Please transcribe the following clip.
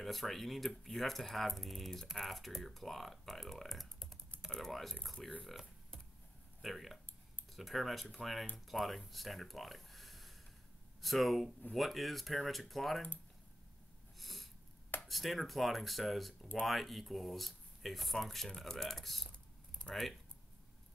That's right. You have to have these after your plot, by the way. Otherwise it clears it. There we go. So parametric planning, plotting, standard plotting. So what is parametric plotting? Standard plotting says y equals a function of x, right?